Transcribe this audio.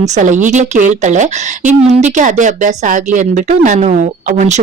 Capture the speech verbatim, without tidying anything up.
ಒಂದ್ಸಲ ಈಗ್ಲೇ ಕೇಳ್ತಾಳೆ, ಇನ್ ಮುಂದಕ್ಕೆ ಅದೇ ಅಭ್ಯಾಸ ಆಗ್ಲಿ ಅಂದ್ಬಿಟ್ಟು ನಾನು.